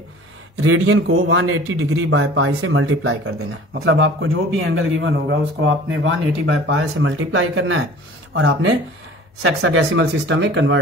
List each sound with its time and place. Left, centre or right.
0.6 s speech: right